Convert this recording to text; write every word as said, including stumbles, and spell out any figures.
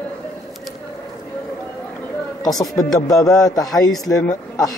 قصف بالدبابات حي سليم.